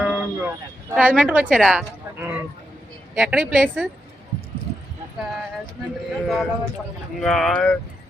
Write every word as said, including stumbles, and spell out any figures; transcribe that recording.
రాజమండ్రికి వచ్చారా? ఎక్కడ ఈ ప్లేస్?